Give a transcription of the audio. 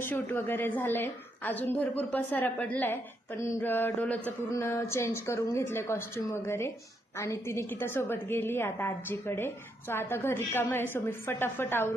Shoot वगैरे झालंय. अजून भरपूर पसारा पडलाय, पण डोलोचं पूर्ण चेंज करून घेतलंय कॉस्ट्युम वगैरे आणि ती निकितासोबत गेली आता आजीकडे. सो आता घरी काम आहे, सो मी फटाफट आवरून.